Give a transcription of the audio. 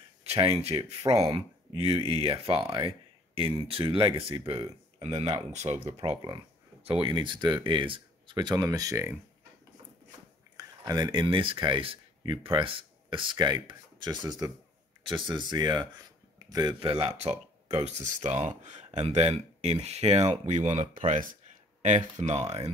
Change it from UEFI into legacy boot, and then that will solve the problem. So what you need to do is switch on the machine, and then in this case you press escape just as the laptop goes to start, and then in here we want to press F9.